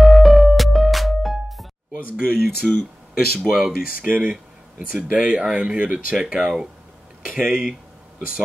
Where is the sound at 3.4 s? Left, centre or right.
Centre.